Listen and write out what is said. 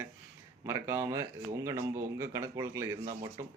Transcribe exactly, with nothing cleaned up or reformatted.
மறக்காமல் உங்கள் நம்ம உங்கள் கணக்கு வழக்கில் இருந்தால் மட்டும்.